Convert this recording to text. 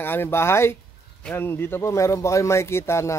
Aming bahay. Yan, dito po meron po kayong makikita na.